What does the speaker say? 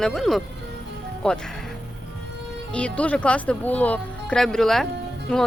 Невинно. От. І дуже класно було крем-брюле. Ну,